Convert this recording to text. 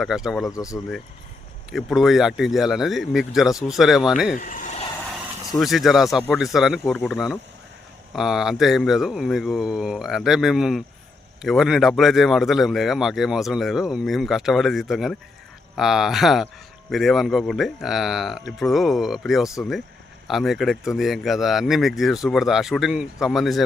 కష్టపడాల్సి వస్తుంది, ఇప్పుడు పోయి యాక్టింగ్ చేయాలనేది మీకు జర చూస్తారేమో అని చూసి జర సపోర్ట్ ఇస్తారని కోరుకుంటున్నాను. అంతే, ఏం లేదు. మీకు అంటే మేము ఎవరిని డబ్బులు అయితే ఏం అడగలేము లేక, మాకేం అవసరం లేదు, మేము కష్టపడే తీస్తాం. కానీ మీరు ఏమనుకోకండి. ఇప్పుడు ప్రియ వస్తుంది, ఆమె ఎక్కడ ఎక్కుతుంది ఏం కదా అన్నీ మీకు చూపెడతా. ఆ షూటింగ్ సంబంధించిన.